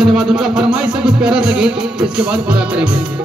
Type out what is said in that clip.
धन्यवाद। उनका फरमाइश है कुछ प्यारा सा गीत, इसके बाद पूरा करेंगे।